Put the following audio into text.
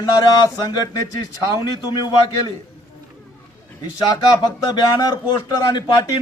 लढणाऱ्या संघटनेची छावणी तुम्ही उभा केली. ही शाखा फक्त बॅनर, पोस्टर आणि पाटी.